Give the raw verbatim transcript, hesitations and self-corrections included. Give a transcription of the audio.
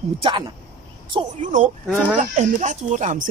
Mchana. So you know, so that, and that's what I'm saying.